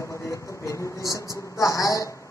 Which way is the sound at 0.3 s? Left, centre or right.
Left.